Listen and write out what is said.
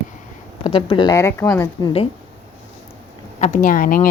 അപ്പോഴത്തെ പിള്ളേരൊക്കെ വന്നിട്ടുണ്ട്. അപ്പം ഞാനങ്ങനെ.